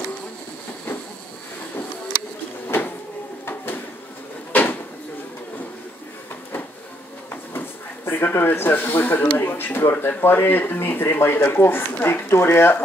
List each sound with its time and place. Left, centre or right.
2.7 s vehicle: left
3.4 s a sound: left
4.5 s drawer open or close: left
7.5 s speech: left